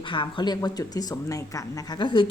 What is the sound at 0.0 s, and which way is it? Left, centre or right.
A woman's voice, centre.